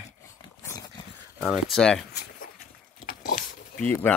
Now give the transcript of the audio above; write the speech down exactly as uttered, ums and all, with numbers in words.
And it's uh, beautiful.